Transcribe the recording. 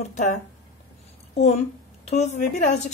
Yumurta, un, tuz ve birazcık